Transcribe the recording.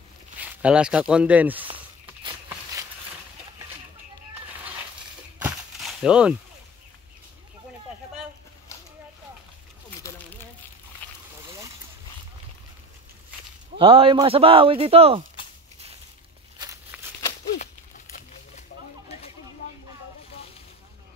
Alaska Condense. Yun. Oh, yung mga sabaw, dito.